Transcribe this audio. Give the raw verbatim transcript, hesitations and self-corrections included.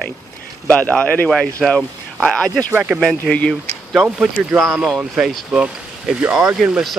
But uh, anyway, so I, I just recommend to you, don't put your drama on Facebook. If you're arguing with